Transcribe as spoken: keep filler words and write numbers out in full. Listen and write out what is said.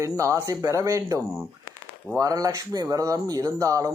ஆசி பெற வேண்டும். வரலட்சுமி விரதம் இருந்தாலும்.